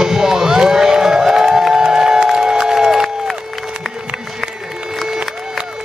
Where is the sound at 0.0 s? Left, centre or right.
Centre.